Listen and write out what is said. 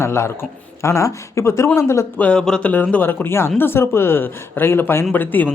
நல்லாயிருக்கும். ஆனால் இப்போ திருவனந்தபுரத்திலிருந்து வரக்கூடிய அந்த சிறப்பு ரயிலை பயன்படுத்தி இவங்க.